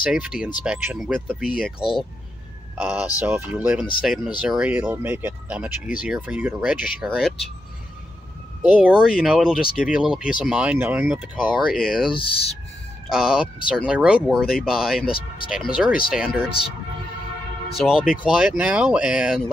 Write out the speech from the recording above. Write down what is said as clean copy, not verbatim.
Safety inspection with the vehicle. So if you live in the state of Missouri, it'll make it that much easier for you to register it. Or, you know, it'll just give you a little peace of mind knowing that the car is certainly roadworthy by the state of Missouri standards. So I'll be quiet now and